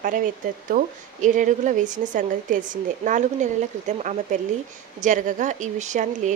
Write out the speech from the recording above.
వ్యాపారవేత్తతో ఏడడుగులు వేసిన సంగతి తెలిసిందే. 4 నెలల క్రితం ఆమె పెళ్లి జరగగా ఈ విషయాన్ని.